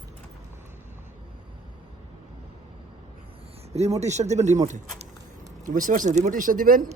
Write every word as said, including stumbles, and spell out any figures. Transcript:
Remote start দেবেন, রিমোটে, বুঝতে পারছেন? রিমোট স্টার্ট দিবেন।